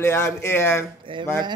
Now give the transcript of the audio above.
I'm here. Amen.